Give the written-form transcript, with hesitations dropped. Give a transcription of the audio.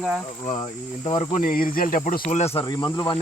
ఇంతవరకు ఈ రిజల్ట్ ఎప్పుడు చూడలేదు సార్. ఈ మందులు.